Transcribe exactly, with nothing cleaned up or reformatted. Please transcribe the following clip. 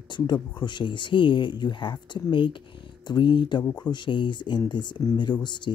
Two double crochets here. You have to make three double crochets in this middle stitch.